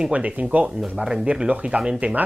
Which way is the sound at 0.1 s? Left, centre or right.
Right.